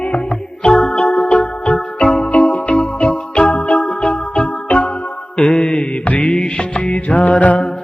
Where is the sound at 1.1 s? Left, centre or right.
Left.